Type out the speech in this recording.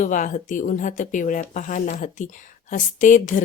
वाहती उन्हात पिवळ्या पहा नाहती हस्ते.